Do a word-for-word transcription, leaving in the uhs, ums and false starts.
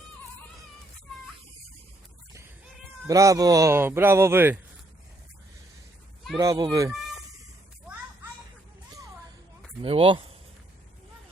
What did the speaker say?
Brawo, brawo wy. Brawo wy. Myło.